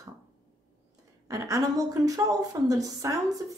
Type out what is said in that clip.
And animal control, from the sounds of